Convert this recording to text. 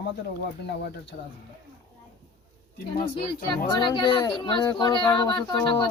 আমাদের বিনা ওয়ার্ডার ছাড়া আসবে না। বিল চেক করে গেল 3 মাস মানে কোনো পরে আবার তো কারণবশত।